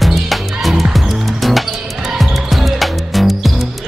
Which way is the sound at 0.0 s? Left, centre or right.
Centre.